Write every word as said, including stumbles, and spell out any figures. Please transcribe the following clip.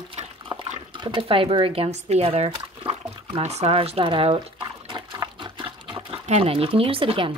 Put the fiber against the other, massage that out, and then you can use it again.